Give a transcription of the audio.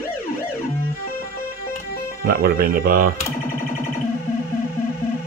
That would have been the bar.